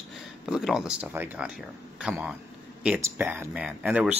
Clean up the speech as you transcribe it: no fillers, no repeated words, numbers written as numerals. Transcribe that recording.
But look at all the stuff I got here. Come on. It's Batman. And there were